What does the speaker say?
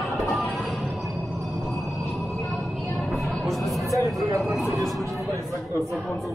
Może to specjalnie druga atrakcja, wiesz, ludzi tutaj zabłądzą.